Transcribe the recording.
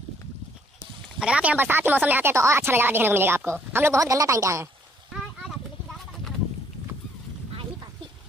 अगर आप यहाँ बरसात के मौसम में आते हैं तो और अच्छा नज़ारा देखने को मिलेगा आपको। हम लोग बहुत गंदा टाइम पे आए हैं।